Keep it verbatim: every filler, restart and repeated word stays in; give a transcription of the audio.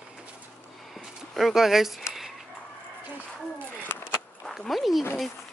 Where are we going, guys? Good morning, you guys.